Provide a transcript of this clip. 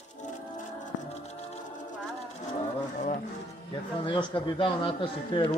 Hvala. Hvala. Kecmane, još kad bi dao Nataši te.